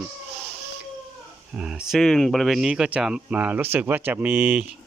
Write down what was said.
ซึ่งบริเวณนี้ก็จะมารู้สึกว่าจะมี